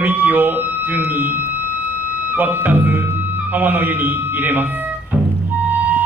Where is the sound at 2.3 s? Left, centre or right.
Right.